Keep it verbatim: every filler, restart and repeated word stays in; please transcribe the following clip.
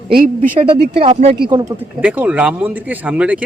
এই বিষয়টার দিক থেকে আপনার কি কোনো প্রতিক্রিয়া? দেখুন, রাম মন্দিরকে সামনে রেখে।